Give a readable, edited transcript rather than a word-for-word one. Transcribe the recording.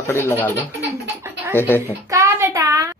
लकड़ी लगा लो। का बेटा?